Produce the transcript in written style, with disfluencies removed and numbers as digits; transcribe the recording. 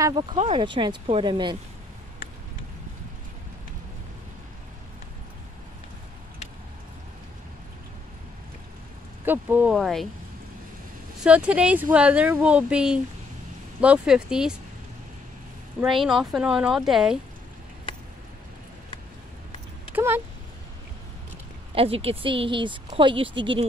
Have a car to transport him in. Good boy. So today's weather will be low 50s, rain off and on all day. Come on. As you can see, he's quite used to getting